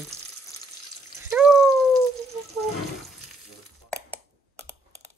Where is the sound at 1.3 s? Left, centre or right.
Centre.